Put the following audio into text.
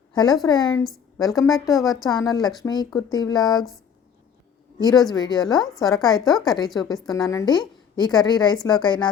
Hello friends, welcome back to our channel Lakshmi Kurti vlogs. ఈరోజు వీడియోలో సొరకాయతో curry చూపిస్తున్నానండి. ఈ కర్రీ రైస్లోకైనా